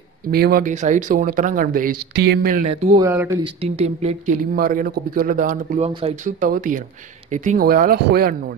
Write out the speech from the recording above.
මේ වගේ සයිට්ස් ඕන තරම් ගන්න. දැන් HTML නැතුව ඔයාලට ලිස්ටින් ටෙම්ප්ලේට් කෙලින්ම අරගෙන කොපි කරලා දාන්න පුළුවන් සයිට්ස් උත් තව තියෙනවා. ඉතින් ඔයාලා හොයන්න ඕනේ.